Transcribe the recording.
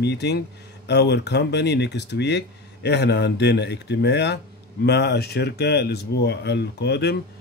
Meeting our company next week. إحنا عندنا اجتماع مع الشركة الأسبوع القادم.